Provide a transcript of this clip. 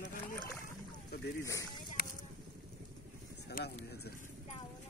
তো বেরিয়ে যাবে, খেলা হয়ে যাচ্ছে।